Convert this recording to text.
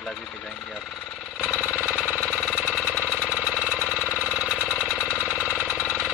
लाजमी भेजाएंगे आप।